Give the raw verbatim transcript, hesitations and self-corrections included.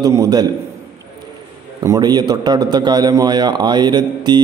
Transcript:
മുതൽ നമ്മുടെ ഈ തൊട്ടടുത്ത കാലമായ ആയിരത്തി.